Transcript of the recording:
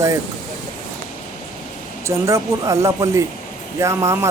चंद्रपूर आलापल्ली या महामार्ग.